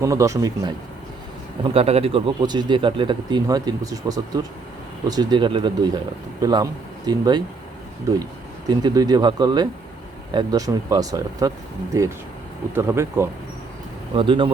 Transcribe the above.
কোনো দশমিক নাই। এখন কাটাকাটি করবো। 25 দিয়ে কাটলে এটাকে 3 হয়, 3 25 75, 25 দিয়ে কাটলে এটা 2 হয়, অর্থাৎ পেলাম 3/2। 3কে 2 দিয়ে ভাগ করলে 1.5 হয়, অর্থাৎ 1.5। উত্তর হবে ক। আমরা 2 নম্বর।